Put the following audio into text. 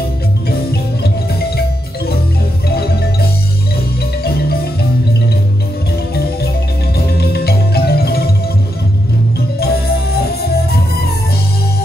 (no speech)